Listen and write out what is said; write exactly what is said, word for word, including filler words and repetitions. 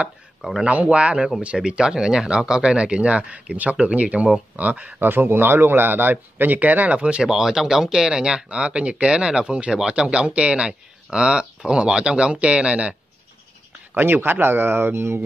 Còn nó nóng quá nữa cũng sẽ bị chết rồi nha. Đó, có cái này kiểm nha, kiểm soát được cái nhiệt trong môn. Đó, rồi Phương cũng nói luôn là đây, cái nhiệt kế này là Phương sẽ bỏ trong cái ống tre này nha. Đó, cái nhiệt kế này là Phương sẽ bỏ trong cái ống tre này. Đó, Phương bỏ trong cái ống tre này nè. Có nhiều khách là.